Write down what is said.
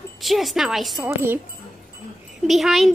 Just now I saw him. Behind.